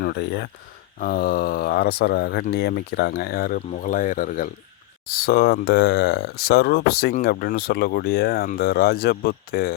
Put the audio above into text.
அரசராக நியமிக்கிறாங்க. யார்? முகலாயர்கள். ஸோ அந்த சரூப் சிங் அப்படின்னு சொல்லக்கூடிய அந்த ராஜபுத்.